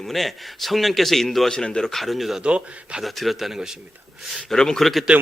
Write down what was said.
때문에 성령께서 인도하시는 대로 가룟 유다도 받아들였다는 것입니다. 여러분, 그렇기 때문에.